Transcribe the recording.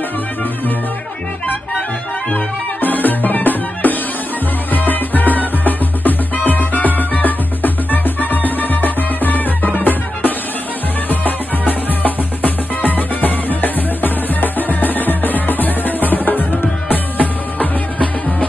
(no speech)